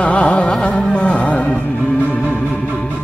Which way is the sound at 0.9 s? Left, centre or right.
Left.